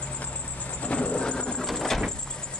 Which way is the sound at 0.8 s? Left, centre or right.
Left.